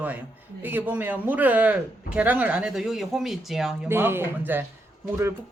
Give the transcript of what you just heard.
좋아요. 여기 보면 물을 계량을 안 해도 여기 홈이 있지요. 요만큼 이제 물을.